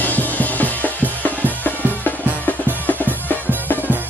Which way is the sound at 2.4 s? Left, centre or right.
Left.